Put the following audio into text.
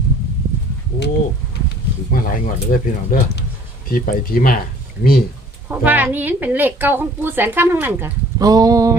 โอ้ถือมาหลายงวดเลยเด้อพี่น้องเด้อที่ไปที่มามี เพราะว่าอันนี้มันเป็นเลขเก่าของปู่แสนคำทั้งนั้นค่ะ โอ้